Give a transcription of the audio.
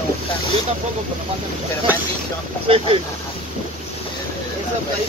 Yo tampoco, pero nomás pero me han dicho. Sí. Eso.